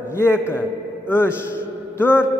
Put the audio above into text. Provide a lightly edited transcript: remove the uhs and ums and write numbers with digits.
2, 3, 4.